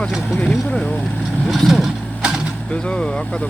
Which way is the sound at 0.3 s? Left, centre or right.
Centre.